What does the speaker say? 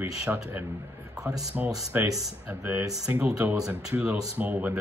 We shot in quite a small space, and there's single doors and two little small windows.